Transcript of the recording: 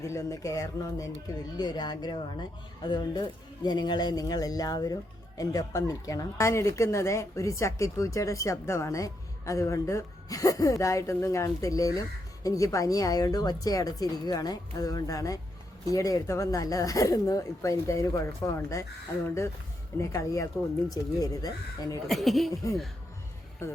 ഇതിലൊന്ന് കയറണമെന്ന് എനിക്ക് വലിയൊരാഗ്രഹമാണ്. അതുകൊണ്ട് ജനങ്ങളെ, നിങ്ങളെല്ലാവരും എന്റെ ഒപ്പം നിൽക്കണം. ഞാൻ എടുക്കുന്നത് ഒരു ചക്കിപ്പൂച്ചയുടെ ശബ്ദമാണ്. അതുകൊണ്ട് ഇതായിട്ടൊന്നും കാണത്തില്ലേലും എനിക്ക് പനിയായതുകൊണ്ട് ഒച്ചയടച്ചിരിക്കുകയാണ്. അതുകൊണ്ടാണ്. ഈയിടെ എടുത്തപ്പോൾ നല്ലതായിരുന്നു, ഇപ്പം എനിക്കതിന് കുഴപ്പമുണ്ട്. അതുകൊണ്ട് എന്നെ കളിയാക്കുക ഒന്നും ചെയ്യരുത്. ഞാൻ എടുക്കും.